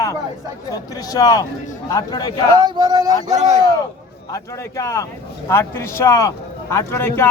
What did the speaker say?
3600, 8 টাকা, 8 টাকা, 3800, 8 টাকা।